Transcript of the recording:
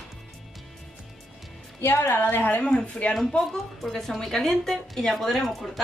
Y ahora la dejaremos enfriar un poco porque está muy caliente y ya podremos cortar.